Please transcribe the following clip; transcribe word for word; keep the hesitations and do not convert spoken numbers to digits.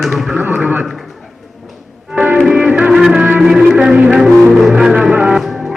గుంపున మగవాళ్ళు. సహనానికి సరిహద్దులు కలవా.